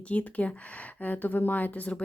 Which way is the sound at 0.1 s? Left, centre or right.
Left.